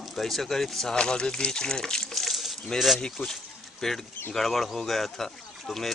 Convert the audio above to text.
कैसे करी साहब, अभी बीच में मेरा ही कुछ पेट गड़बड़ हो गया था तो मैं।